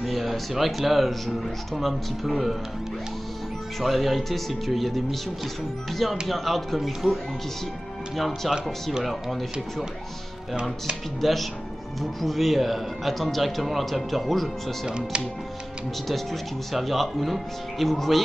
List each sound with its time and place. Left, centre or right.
0.0 s speech: centre
3.8 s speech: centre
8.5 s speech: centre
11.1 s speech: centre
14.9 s speech: right
16.7 s speech: centre